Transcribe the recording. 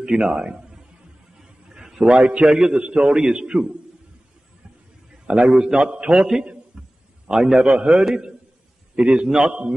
59. So I tell you the story is true. And I was not taught it. I never heard it. It is not.